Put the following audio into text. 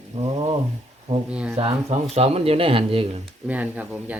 โอ้ 6322 มันอยู่ในหั้นอีก แม่นครับผม